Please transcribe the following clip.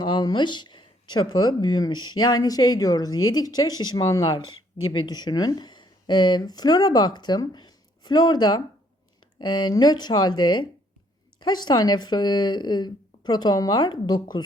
Almış, çapı büyümüş. Yani şey diyoruz, yedikçe şişmanlar gibi düşünün. Flora baktım. Florda nötr halde kaç tane proton var? 9.